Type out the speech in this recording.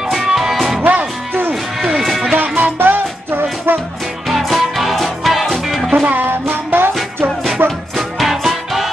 1, 2, 3, I got my mojo working. Come on, my mojo working.